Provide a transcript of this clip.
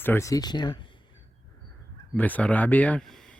Січня, Бесарабія.